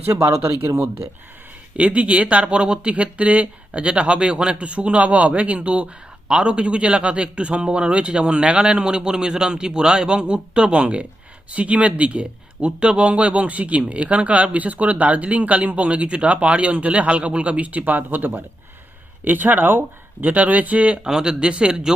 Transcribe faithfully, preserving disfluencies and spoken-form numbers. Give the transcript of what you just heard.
বারো তারিখের মধ্যে। এদিকে তার পরবর্তী ক্ষেত্রে যেটা হবে, ওখানে একটু শুকনো আবহাওয়া হবে, কিন্তু আরও কিছু কিছু এলাকাতে একটু সম্ভাবনা রয়েছে, যেমন নাগাল্যান্ড, মণিপুর, মিজোরাম, ত্রিপুরা এবং উত্তরবঙ্গে, সিকিমের দিকে, উত্তরবঙ্গ এবং সিকিম, এখানকার বিশেষ করে দার্জিলিং, কালিম্পংয়ে কিছুটা পাহাড়ি অঞ্চলে হালকা ফুলকা বৃষ্টিপাত হতে পারে। এছাড়াও যেটা রয়েছে আমাদের দেশের।